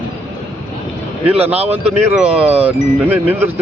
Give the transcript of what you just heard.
ಇಲ್ಲ, ನಾವಂತೂ ನೀರು ನಿಂದ್ರಿಸ್ತೀವಿ.